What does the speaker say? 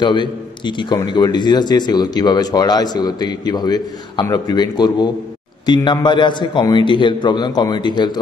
হবে, কী কী communicable disease আছে, সেগুলো কীভাবে ছড়ায়, সেগুলো থেকে কীভাবে আমরা প্রিভেন্ট করব। 3 নম্বরে আছে community health problem. Community health.